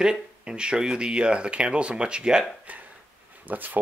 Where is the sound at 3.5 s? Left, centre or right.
Right.